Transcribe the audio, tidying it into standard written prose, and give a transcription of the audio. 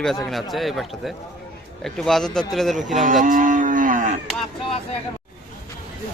বেচা কিনা হচ্ছে এই পাশটাতে। একটু বাজার দর তুলে ধরবো কিরকম যাচ্ছে।